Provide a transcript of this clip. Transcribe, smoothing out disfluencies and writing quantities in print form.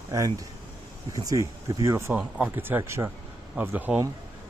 And you can see the beautiful architecture of the home.